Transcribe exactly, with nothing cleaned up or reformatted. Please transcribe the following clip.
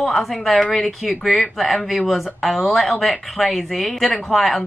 I think they're a really cute group. The M V was a little bit crazy. Didn't quite